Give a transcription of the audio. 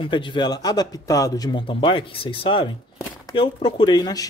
Pedivela adaptado de mountain bike, vocês sabem, eu procurei na China.